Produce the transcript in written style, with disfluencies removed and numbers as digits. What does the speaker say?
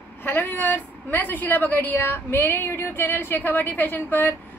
Hello viewers, मैं सुशीला बगड़िया, मेरे YouTube channel Shekhawati fashion पर।